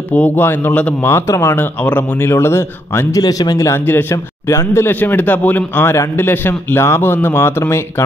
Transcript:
പോകുക എന്നുള്ളത് മാത്രമാണ് അവരുടെ മുന്നിലുള്ളത്. 5 ലക്ഷമെങ്കിൽ 5 ലക്ഷം, 2 ലക്ഷം എടുത്താൽ പോലും ആ 2 ലക്ഷം ലാഭമെന്ന് മാത്രമേ.